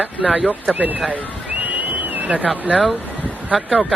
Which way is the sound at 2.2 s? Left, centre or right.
Right.